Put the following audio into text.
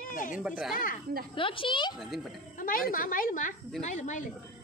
దీన్ని పట్టరా? లోక్షి. దీన్ని పట్ట. మైలు మా, మైలు మా, మైలు మైలు.